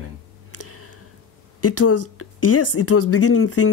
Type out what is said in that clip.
It was, yes, it was beginning.